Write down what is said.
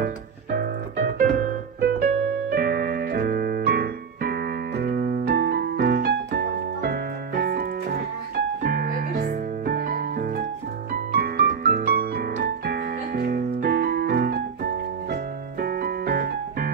왜 그랬어?